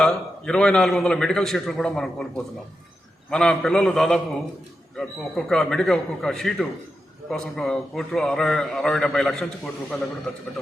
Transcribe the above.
2400 medical షీట్లు కూడా మనం కోల్పోతున్నాం. మన పిల్లలు దాదాపు ఒక్కొక్క షీటు కోసం కోటి 60-70 లక్షల నుంచి కోటి రూపాయలు కూడా ఖర్చు పెట్టాల్సి.